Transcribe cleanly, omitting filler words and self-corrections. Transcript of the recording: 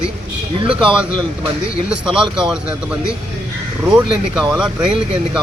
ఇళ్ళు కావాల్సిన ఎంతమంది, ఇళ్ళు స్థలాలు కావాల్సిన ఎంతమంది, రోడ్లు ఎన్ని కావాలా, డ్రైన్లకి ఎన్ని కావాలా.